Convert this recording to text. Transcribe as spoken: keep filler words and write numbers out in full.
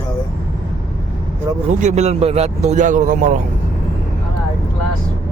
આવે, બરાબર. શું કે મિલનભાઈ, રાતનો ઉજાગરો તમારો? ક્લાસ.